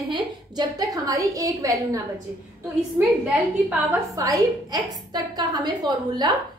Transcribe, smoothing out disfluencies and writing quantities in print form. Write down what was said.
हैं जब तक हमारी एक वैल्यू ना बचे। तो इसमें डेल की पावर 5x तक का हमें फॉर्मूला।